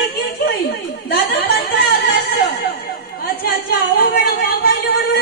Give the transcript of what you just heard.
क्यों छुई? दादा 15 अगस्त। अच्छा अच्छा, आओ मैडम, आप।